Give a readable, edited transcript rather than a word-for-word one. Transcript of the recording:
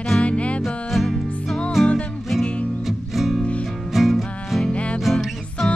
I never saw them winging. No, I never saw.